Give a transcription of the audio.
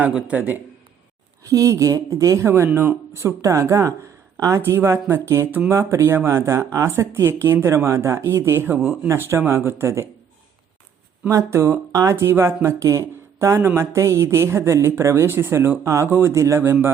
ಆಗುತ್ತದೆ. ಹೀಗೆ ದೇಹವನ್ನು ಸುಟ್ಟಾಗ ಆ ಜೀವಾತ್ಮಕ್ಕೆ ತುಂಬ ಪ್ರಿಯವಾದ, ಆಸಕ್ತಿಯ ಕೇಂದ್ರವಾದ ಈ ದೇಹವು ನಷ್ಟವಾಗುತ್ತದೆ ಮತ್ತು ಆ ಜೀವಾತ್ಮಕ್ಕೆ ತಾನು ಮತ್ತೆ ಈ ದೇಹದಲ್ಲಿ ಪ್ರವೇಶಿಸಲು ಆಗುವುದಿಲ್ಲವೆಂಬ.